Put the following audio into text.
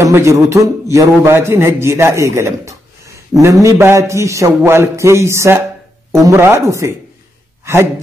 Amma jirru tun yeroo baatiin hajjiidhaa eegalamtu. Namni baatii Shawwaal keeysa umraa dhufe.